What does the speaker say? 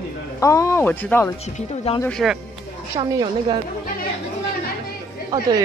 哦，我知道了，起皮豆浆就是上面有那个，哦对。